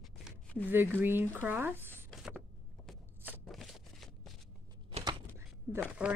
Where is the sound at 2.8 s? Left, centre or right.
Centre.